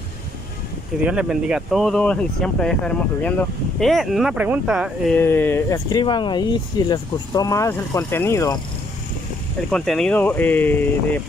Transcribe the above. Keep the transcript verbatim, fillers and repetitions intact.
Que Dios les bendiga a todos y siempre estaremos subiendo. Eh, una pregunta, eh, escriban ahí si les gustó más el contenido. El contenido eh, de